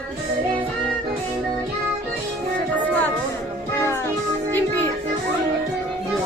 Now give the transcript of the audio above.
Что-то сладкое. Имбирь.